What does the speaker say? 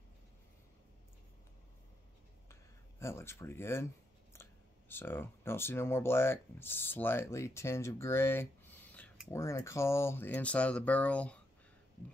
That looks pretty good. So don't see no more black, slightly tinge of gray. We're going to call the inside of the barrel.